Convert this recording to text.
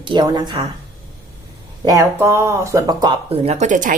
เกี๊ยวนะคะ แล้วก็ส่วนประกอบอื่นเราก็จะใช้